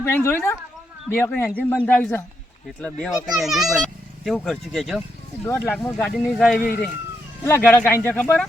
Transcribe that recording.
Pen જોઈ છે, બે વખત એન્જિન બંધ આવ્યું છે. એટલે બે વખત એન્જિન બંધ, કેવું કરશું કેજો? 1.5 લાખમાં ગાડી નહીં જાય એવી રે. એટલા ઘરે કાંઈ છે ખબર હે?